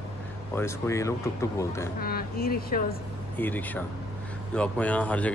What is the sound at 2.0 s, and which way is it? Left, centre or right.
A woman's voice, left.